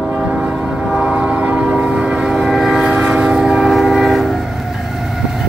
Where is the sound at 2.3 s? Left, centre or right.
Centre.